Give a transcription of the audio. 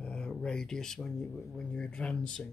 radius when you're advancing.